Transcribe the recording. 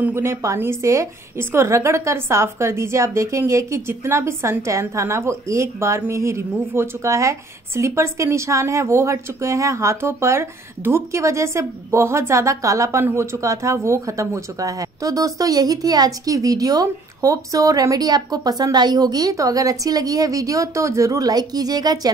गुनगुने पानी से इसको रगड़ कर साफ कर दीजिए। आप देखेंगे कि जितना भी सन टैन था ना वो एक बार में ही रिमूव हो चुका है। स्लीपर्स के निशान है वो हट चुके हैं। हाथों पर धूप की वजह से बहुत ज़्यादा कालापन हो चुका था वो ख़त्म हो चुका है। तो दोस्तों यही थी आज की video. Hope so remedy आपको पसंद आई होगी। तो अगर अच्छी लगी है वीडियो तो ज़रूर लाइक कीजिएगा।